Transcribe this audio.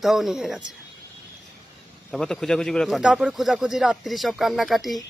কোথাও নিয়ে গেছে। তারপর তো খোঁজাখুঁজি করে পাননি? তারপরে খোঁজাখুঁজি, রাত্রি সব কান্নাকাটি।